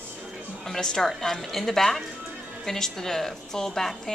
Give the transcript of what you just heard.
I'm going to start, I'm in the back, finish the full back panel.